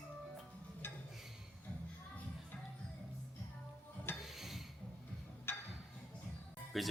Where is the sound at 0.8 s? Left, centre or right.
Left.